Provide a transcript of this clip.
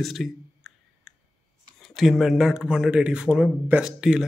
History. 3 मेंढा 284 में best deal है।